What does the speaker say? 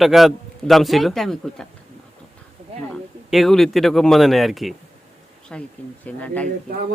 টাকা দাম ছিল। সেইটা আমি কইতাম না অতটা। এগুলি এরকম মনে নেই আর কি। চাল কিনছে না ডাল কিনছে।